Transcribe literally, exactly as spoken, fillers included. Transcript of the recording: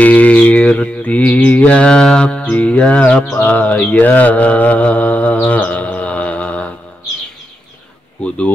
Tiap-tiap ayat kudu.